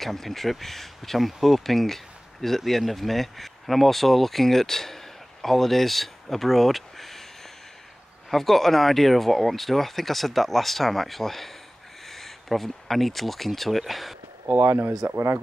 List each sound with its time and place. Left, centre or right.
0.0 s speech: centre
8.3 s speech: centre
14.6 s speech: right